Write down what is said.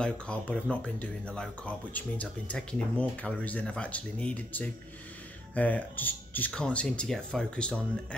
Low carb, but I've not been doing the low carb, which means I've been taking in more calories than I've actually needed to. Just can't seem to get focused on